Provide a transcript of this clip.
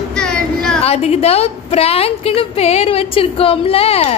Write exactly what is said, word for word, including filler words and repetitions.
அதுக்கு தான் பிராங்க்னு பேர் வச்சிருக்கோம்ல.